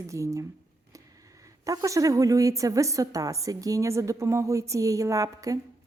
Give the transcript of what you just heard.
Сидінням. Також регулюється висота сидіння за допомогою цієї лапки.